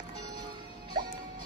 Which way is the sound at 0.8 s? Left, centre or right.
Centre.